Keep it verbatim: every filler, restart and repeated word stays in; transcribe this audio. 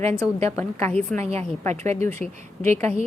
उद्यापन काहीच नाही आहे. पाचव्या दिवशी जे काही.